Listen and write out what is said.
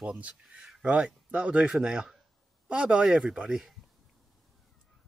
Ones. Right, that'll do for now. Bye bye everybody.